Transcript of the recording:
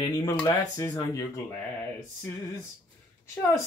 Any molasses on your glasses? Just